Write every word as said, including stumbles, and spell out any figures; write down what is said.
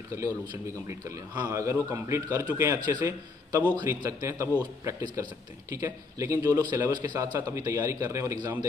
कर लिया और लूसेंट भी कंप्लीट कर लिया। हाँ, अगर वो कंप्लीट कर चुके हैं अच्छे से तब वो खरीद सकते हैं, तब वो प्रैक्टिस कर सकते हैं, ठीक है। लेकिन जो लोग सिलेबस के साथ साथ अभी तैयारी कर रहे हैं और एग्जाम दे